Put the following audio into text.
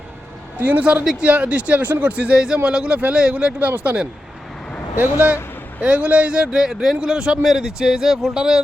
টিউনু স্যারের দৃষ্টি আকর্ষণ করছি যে এই যে ময়লাগুলো ফেলে এগুলো একটু ব্যবস্থা নেন। এগুলো এই যে ড্রেনগুলো সব মেরে দিচ্ছে, এই যে ফোল্টারের।